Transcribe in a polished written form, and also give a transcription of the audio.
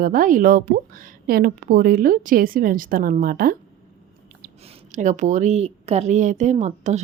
కదా, ఈలోపు నేను పూరీలు చేసి పెంచుతాను అనమాట. ఇక పూరీ కర్రీ అయితే మొత్తం.